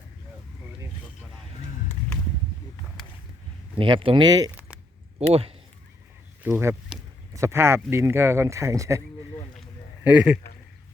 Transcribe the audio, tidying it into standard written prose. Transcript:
นี่ครับตรงนี้ โอ้ย ดูครับ สภาพดินก็ค่อนข้างจะ